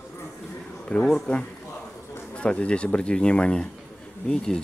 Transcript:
Приорка. Кстати, здесь обратите внимание, видите,